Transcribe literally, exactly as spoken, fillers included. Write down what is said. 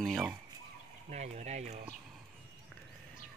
นี่เอา ได้อยู่ได้อยู่